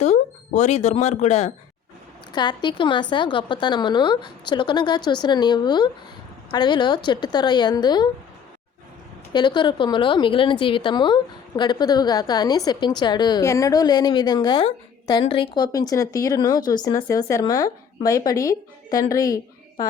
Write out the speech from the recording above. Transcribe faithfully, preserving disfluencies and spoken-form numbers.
ఓరి దుర్మార్గుడా! కార్తీక మాస గొప్పతనమును చులకనగా చూసిన నీవు అడవిలో చెట్టుతొర్రయందు ఎలుక రూపములో మిగిలిన జీవితము గడుపుదువుగాక అని శపించాడు. ఎన్నడూ లేని విధంగా తండ్రి కోపించిన తీరును చూసిన శివశర్మ భయపడి తండ్రీ!